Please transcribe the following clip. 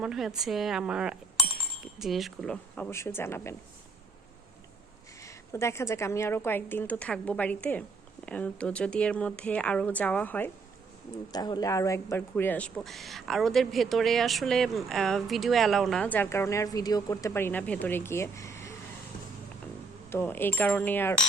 হয়েছে আমার জিনিসগুলো অবশ্যই জানাবেন। তো দেখা যাক, আমি আরও কয়েকদিন তো থাকবো বাড়িতে, তো যদি এর মধ্যে আরও যাওয়া হয় তাহলে আরও একবার ঘুরে আসবো। আর ওদের ভেতরে আসলে ভিডিও অ্যালাউ না, যার কারণে আর ভিডিও করতে পারি না ভেতরে গিয়ে, তো এই কারণে আর।